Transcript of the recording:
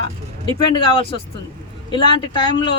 Depend కావాల్సి వస్తుంది. ఇలాంటి టైంలో.